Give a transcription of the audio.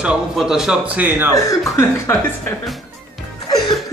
Un Photoshop, sí, no. Con la cabeza.